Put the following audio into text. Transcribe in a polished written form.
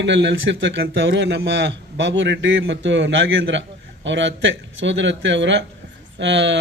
ನೆಲೆಸಿರ್ತಕ್ಕಂಥವರು ನಮ್ಮ ಬಾಬು ರೆಡ್ಡಿ ಮತ್ತು ನಾಗೇಂದ್ರ ಅವರ ಅತ್ತೆ, ಸೋದರ ಅತ್ತೆ ಅವರ.